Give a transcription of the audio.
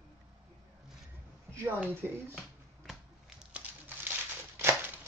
Johnny Toews.